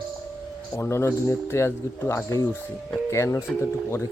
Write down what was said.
অন্যান্য দিনের থেকে আজকে একটু আগেই উঠছি, আর কেন উঠছি তো একটু পরে।